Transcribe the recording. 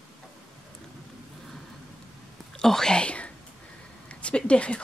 Okay, it's a bit difficult.